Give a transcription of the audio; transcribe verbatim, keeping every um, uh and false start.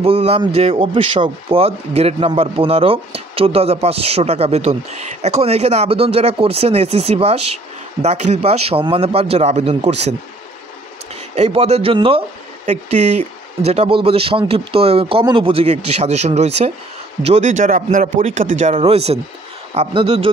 বললাম যে অফিস সহায়ক পদ, গ্রেড নাম্বার পনেরো, চোদ্দো হাজার পাঁচশো টাকা বেতন। এখন এখানে আবেদন যারা করছেন, এসএসসি পাস, দাখিল পাস, সম্মানে পাস যারা আবেদন করছেন, এই পদের জন্য একটি যেটা বলবো যে সংক্ষিপ্ত কমন উপযোগী একটি সাজেশন রয়েছে। যদি যারা আপনারা পরীক্ষার্থী যারা রয়েছেন, আপনাদের যদি